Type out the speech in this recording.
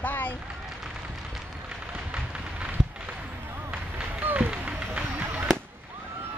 Bye.